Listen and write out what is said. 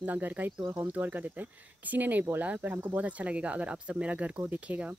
अपना घर का ही tour, home tour कर देते हैं। किसी ने नहीं बोला, पर हमको बहुत अच्छा लगेगा अगर आप सब मेरा घर को देखेगा।